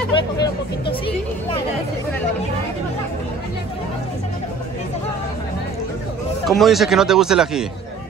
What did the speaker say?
¿Puedes comer un poquito? Sí. ¿Cómo dices que no te gusta el ají?